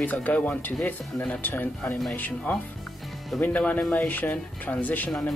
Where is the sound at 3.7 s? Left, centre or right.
Left.